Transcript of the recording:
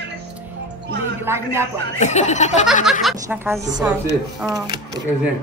Baby, larga minha placa. Na casa sai. Ah.